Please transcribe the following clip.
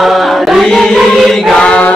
ありが。